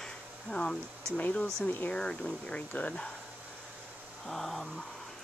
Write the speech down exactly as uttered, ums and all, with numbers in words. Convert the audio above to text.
Um, tomatoes in the air are doing very good. Um,